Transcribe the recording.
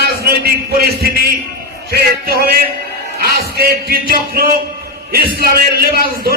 রাজনৈতিক পরিস্থিতি সে হবে। আজকে একটি চক্র ইসলামের লেবাস ধরে।